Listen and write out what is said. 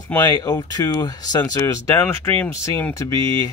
My O2 sensors downstream seem to be